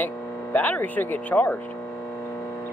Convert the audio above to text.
Battery should get charged.